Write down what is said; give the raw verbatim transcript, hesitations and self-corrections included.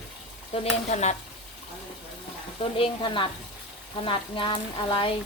ตนเองถนัด ตนเองถนัดถนัดงานอะไร